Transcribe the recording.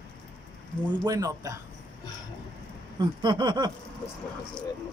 Muy buenota. Pues lo que se ve no.